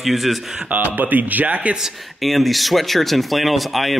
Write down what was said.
uses, but the jackets and the sweatshirts and flannels, I am